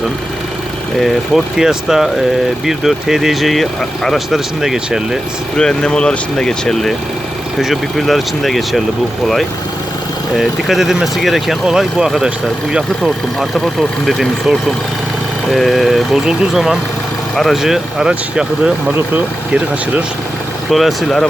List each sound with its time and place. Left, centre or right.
0.9 s speech: centre
5.5 s speech: centre
17.3 s speech: centre
18.1 s speech: centre
20.7 s speech: centre